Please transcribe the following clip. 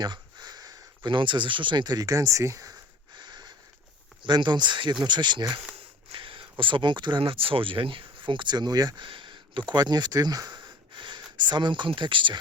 Płynące ze sztucznej inteligencji, będąc jednocześnie osobą, która na co dzień funkcjonuje dokładnie w tym samym kontekście.